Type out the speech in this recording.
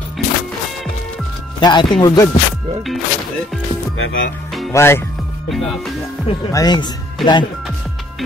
Yeah, I think we're good. Good. Bye. Bye. Bye, Migs. Done.